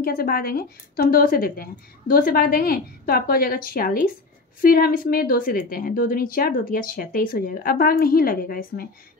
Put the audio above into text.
संख्या से भाग देंगे तो हम 2 से देते हैं, 2 से भाग देंगे तो आपका हो जाएगा 46। फिर हम इसमें 2 से देते हैं, 2 दूनी 4, 2 3 6, 23 हो जाएगा। अब भाग नहीं लगेगा इसमें।